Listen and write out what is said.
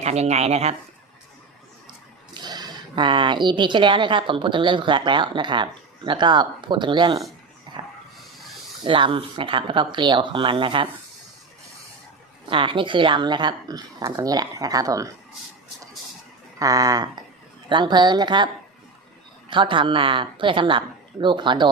ทำยังไงนะครับEP ที่แล้วนะครับ ผมพูดถึงเรื่องหลักแล้วนะครับ แล้วก็พูดถึงเรื่องนะครับ ลำนะครับ แล้วก็เกลียวของมันนะครับ นี่คือลำนะครับลำตรงนี้แหละนะครับ ผม รังเพลิงนะครับ เขาทำมาเพื่อสำหรับลูกหัวโด